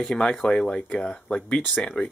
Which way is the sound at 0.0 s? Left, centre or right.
Centre.